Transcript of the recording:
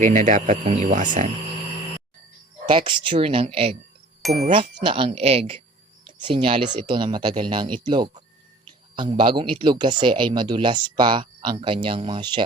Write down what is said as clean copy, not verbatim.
Na dapat mong iwasan. Texture ng egg. Kung rough na ang egg, senyales ito na matagal na ang itlog. Ang bagong itlog kasi ay madulas pa ang kanyang mga shell.